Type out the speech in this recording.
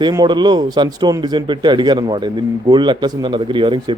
Same మోడల్లో sun stone design పెట్టి అడిగారు అనమాట. గోల్డ్ నెక్లెస్ ఉంది నా దగ్గర, ఇయర్ రింగ్స్.